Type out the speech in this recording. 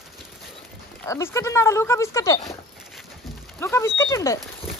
Biscuit എന്നാടാ ലൂക്ക? Biscuit, ലൂക്ക biscuit ഉണ്ട്.